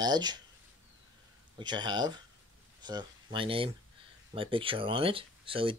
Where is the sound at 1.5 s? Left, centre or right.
Centre.